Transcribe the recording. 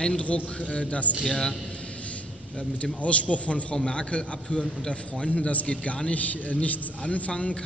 Eindruck, dass er mit dem Ausspruch von Frau Merkel, abhören unter Freunden, das geht gar nicht, nichts anfangen kann.